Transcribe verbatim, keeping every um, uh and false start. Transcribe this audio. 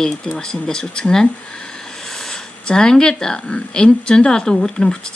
гэдгийг бас эндээс үзэх нь байна. За, ингээд энд зөндөө олон өгүүлбэрийн бүтэц.